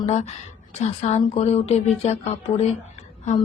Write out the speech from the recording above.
আমরা স্নান করে উঠে ভিজা কাপড়ে।